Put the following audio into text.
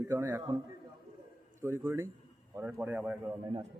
এই কারণে এখন তৈরি করে নিই, করার পরে আবার একবার অনলাইনে আসবো।